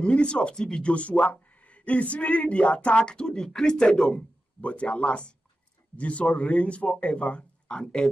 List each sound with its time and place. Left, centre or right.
0.0 s speech: left
4.6 s speech: left